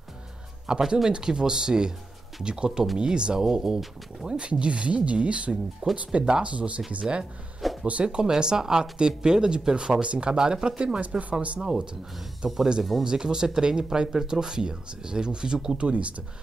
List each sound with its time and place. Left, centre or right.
0.7 s speech: centre
10.3 s speech: centre
11.0 s speech: right
11.6 s speech: right